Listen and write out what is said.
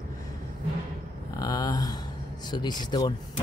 So this is the one.